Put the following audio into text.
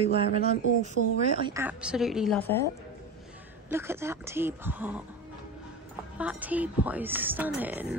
Everywhere, and I'm all for it. I absolutely love it. Look at that teapot. That teapot is stunning.